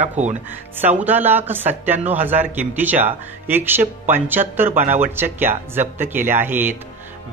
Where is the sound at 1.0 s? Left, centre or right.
Centre.